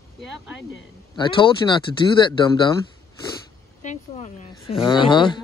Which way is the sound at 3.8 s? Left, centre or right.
Left.